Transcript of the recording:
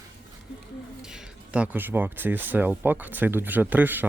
Також в акції Селпак. Це йдуть вже три.